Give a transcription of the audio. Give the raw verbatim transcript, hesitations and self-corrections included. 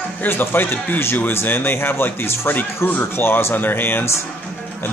Here's the fight that Bijou is in. They have like these Freddy Krueger claws on their hands. And